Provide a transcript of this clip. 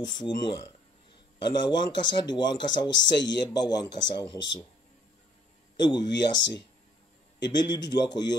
Abufuo mu a, anaa wankasa de wankasa wo sɛeɛ ba wankasa wo ho so ɛwɔ wiase, ɛbɛli dudu akɔyɛ.